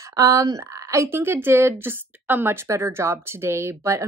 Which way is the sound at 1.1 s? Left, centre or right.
Right.